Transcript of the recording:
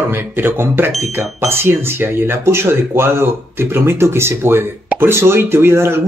Pero con práctica, paciencia y el apoyo adecuado, te prometo que se puede. Por eso hoy te voy a dar algunos